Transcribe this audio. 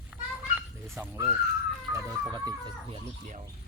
หรือ 2 ลูก แต่โดยปกติจะเหลือลูกเดียว